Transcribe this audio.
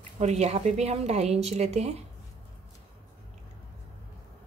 और यहाँ पे भी हम 2.5 इंच लेते हैं।